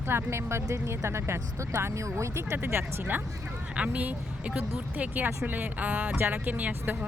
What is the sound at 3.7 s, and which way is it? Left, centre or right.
Speech, right.